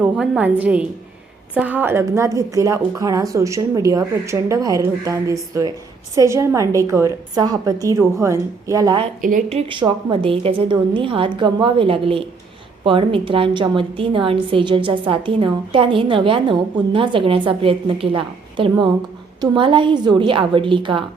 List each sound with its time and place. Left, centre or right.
0.0 s a woman's voice: centre
9.2 s a woman's voice: right